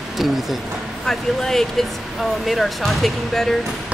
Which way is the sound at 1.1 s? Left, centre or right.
Centre.